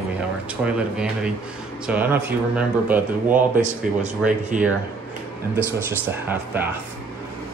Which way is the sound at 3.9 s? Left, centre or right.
Right.